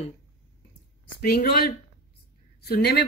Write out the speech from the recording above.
Spring roll सुनने में।